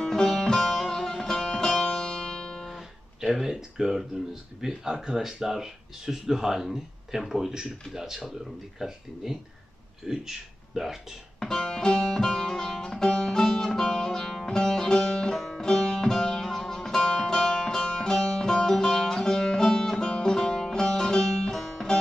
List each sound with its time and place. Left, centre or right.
0.0 s music: centre
3.2 s speech: centre
11.3 s music: centre